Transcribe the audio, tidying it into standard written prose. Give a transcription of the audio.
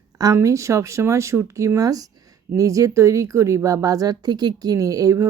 আমি সবসময় শুটকি মাছ নিজে তৈরি করি বা বাজার থেকে কিনি। এইভাবে।